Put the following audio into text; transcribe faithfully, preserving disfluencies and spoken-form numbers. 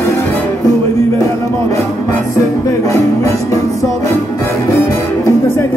Tu vuoi vivere alla moda, ma se bevi whisky e soda, tu te senti.